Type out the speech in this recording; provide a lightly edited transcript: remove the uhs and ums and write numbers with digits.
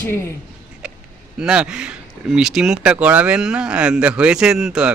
না, মিষ্টি মুখটা করাবেন না? হয়েছেন তো।